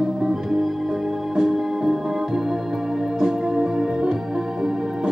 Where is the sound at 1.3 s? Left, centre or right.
Centre.